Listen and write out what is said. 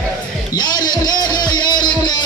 யாருக்காக யாருக்காக?